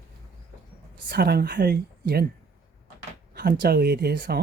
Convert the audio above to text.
사랑할 연 한자어에 대해서.